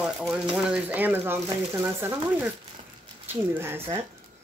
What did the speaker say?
On one of those Amazon things, and I said, I wonder if Temu has that.